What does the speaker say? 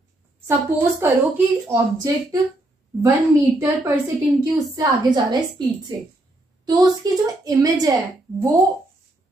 Suppose करो कि object 1 metre पर सेकेंड की उससे आगे जा रहा है स्पीड से, तो उसकी जो इमेज है वो।